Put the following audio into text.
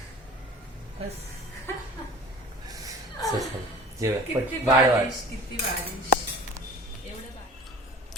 बस. जेव्हा किती वाढ वाढ. बारिश, किती बारिश, एवढं बारिश.